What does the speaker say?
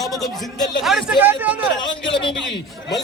ആമുഖം സിന്ദല്ലഹരി സ്റ്റേഡിയത്തിന്റെ രണാങ്കണ ഭൂമിയിൽ.